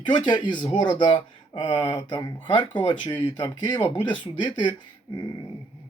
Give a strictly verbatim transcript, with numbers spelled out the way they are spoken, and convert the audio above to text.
Тьотя із города а, там, Харкова чи там, Києва буде судити м,